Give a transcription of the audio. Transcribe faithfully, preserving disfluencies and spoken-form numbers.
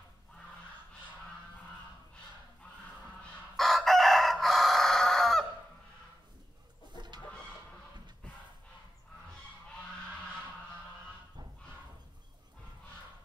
(no speech)